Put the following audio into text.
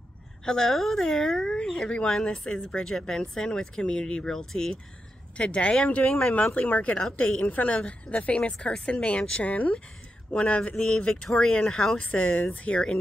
Hello there, everyone. This is Bridgett Benson with Community Realty. Today I'm doing my monthly market update in front of the famous Carson Mansion, one of the Victorian houses here in